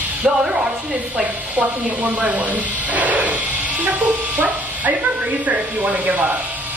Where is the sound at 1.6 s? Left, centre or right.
Right.